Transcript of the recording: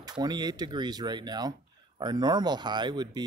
28 degrees right now. Our normal high would be